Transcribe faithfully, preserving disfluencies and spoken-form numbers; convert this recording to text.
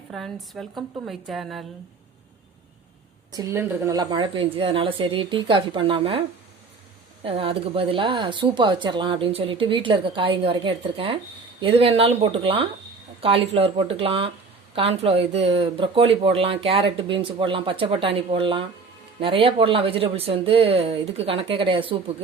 Friends, welcome to my channel. சில்லுன்னு இருக்கு, நல்லா மழை பெஞ்சுது. அதனால சரி டீ காஃபி பண்ணாமல் அதுக்கு பதிலாக சூப்பாக வச்சிடலாம் அப்படின்னு சொல்லிட்டு வீட்டில் இருக்க காய்ங்க வரைக்கும் எடுத்திருக்கேன். எது வேணாலும் போட்டுக்கலாம். காலிஃப்ளவர் போட்டுக்கலாம், கார்ன்ஃப்ளவர் இது ப்ரொக்கோலி போடலாம், கேரட் பீன்ஸ் போடலாம், பச்சை பட்டாணி போடலாம், நிறைய போடலாம். வெஜிடபிள்ஸ் வந்து இதுக்கு கணக்கே கிடையாது சூப்புக்கு.